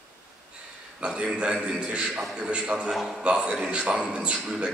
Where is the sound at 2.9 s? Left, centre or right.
Centre.